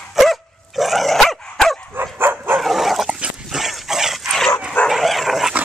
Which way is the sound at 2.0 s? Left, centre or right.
Right.